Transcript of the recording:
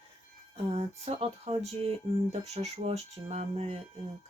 Co odchodzi do przeszłości? Mamy